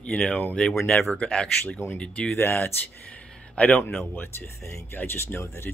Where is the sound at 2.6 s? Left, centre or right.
Left.